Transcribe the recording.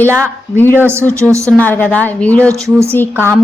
ఇలా వీడియోస్ చూస్తున్నారు కదా, వీడియో చూసి కామ్.